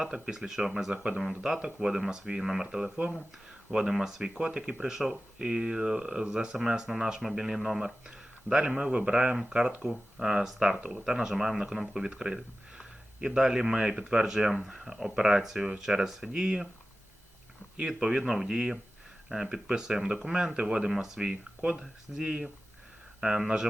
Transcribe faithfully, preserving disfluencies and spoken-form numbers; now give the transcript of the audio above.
Після чого ми заходимо в додаток, вводимо свій номер телефону, вводимо свій код, який прийшов і з С М С на наш мобільний номер. Далі ми вибираємо картку е, стартову та нажимаємо на кнопку "Відкрити". І далі ми підтверджуємо операцію через Дії. І відповідно в Дії е, підписуємо документи, вводимо свій код з Дії, е, нажимаємо.